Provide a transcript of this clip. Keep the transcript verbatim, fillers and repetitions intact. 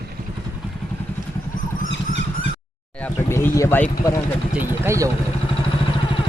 આપણે બેસી જઈએ બાઇક પર અને જઈએ. કઈ જવું?